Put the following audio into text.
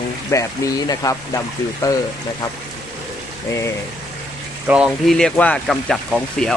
แบบนี้นะครับ drum filter นะครับ นี่ กรองที่เรียกว่ากำจัดของเสีย